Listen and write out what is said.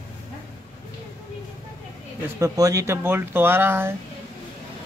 इस पर positive volt तो आ रहा है।